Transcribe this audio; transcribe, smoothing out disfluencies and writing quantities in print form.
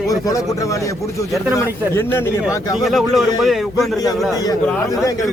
ஒரு கொலை குற்றவாளியை புடிச்சு எத்தனை மணிக்கு சார்? என்ன நீங்க பார்க்காம நீங்க எல்லாம் உள்ள வரும்போது உட்கார்ந்திருந்தாங்களா? அதுதான் எங்களுக்கு.